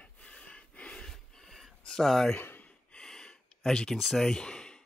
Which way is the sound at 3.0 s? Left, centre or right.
Centre.